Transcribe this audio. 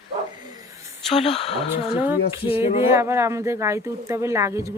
চলো চলো খেয়ে দিয়ে আবার আমাদের গাড়িতে উঠতে হবে, লাগেজ।